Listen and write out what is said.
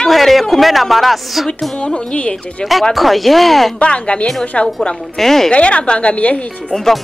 Uhereye kumena amaraso. Nkubita umuntu unyiyenjeje. Eko ye. Mbangamiye niwe ushaka gukura mu nzira. Gayera mbangamiye hiki? Umva.